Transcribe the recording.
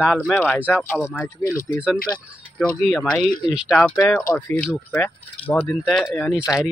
फिलहाल में भाई साहब अब हम आ चुके हैं लोकेशन पे, क्योंकि हमारी इंस्टा पे और फेसबुक पे बहुत दिन तक यानी शायरी।